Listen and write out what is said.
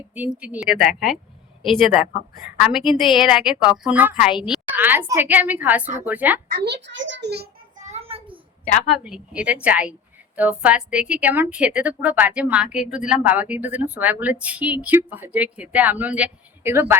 দিনটি নিয়ে দেখায়। এই যে দেখো, আমি কিন্তু এর আগে কখনো খাইনি, আজ থেকে আমি খাওয়া শুরু করছি। হ্যাঁ? আমি চা ভাবলি এটা চাই। তো ফার্স্ট দেখি কেমন খেতে, তো পুরো বাজে। মাকে একটু দিলাম, বাবাকে একটু দিলাম, সবাই বলে ছি কি বাজে খেতে। আমি বললাম যে এগুলো।